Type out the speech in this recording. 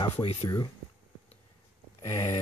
Halfway through. And